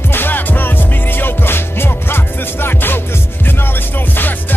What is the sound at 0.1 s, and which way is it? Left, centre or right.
Music, left.